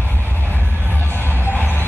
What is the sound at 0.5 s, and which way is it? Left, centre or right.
Vehicle, left.